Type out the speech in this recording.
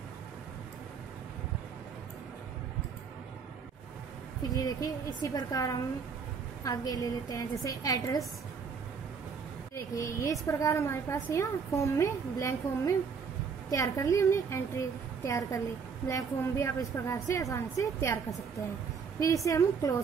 फिर ये देखिए इसी प्रकार हम आगे ले लेते हैं, जैसे एड्रेस। देखिए ये इस प्रकार हमारे पास यहाँ फॉर्म में, ब्लैंक फॉर्म में तैयार कर ली हमने, एंट्री तैयार कर ली। ब्लैंक फॉर्म भी आप इस प्रकार से आसानी से तैयार कर सकते हैं। फिर इसे हम क्लोज।